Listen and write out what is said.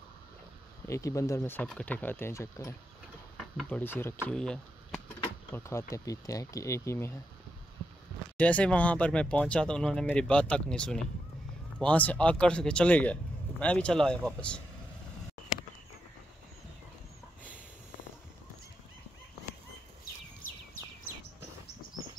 एक ही बंदर में सब इकट्ठे खाते हैं, चेक करें, बड़ी सी रखी हुई है और खाते पीते हैं कि एक ही में है। जैसे वहाँ पर मैं पहुँचा तो उन्होंने मेरी बात तक नहीं सुनी, वहाँ से आकर के चले गए, तो मैं भी चला आया वापस।